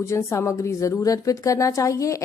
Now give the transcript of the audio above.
पूजन सामग्री जरूर अर्पित करना चाहिए।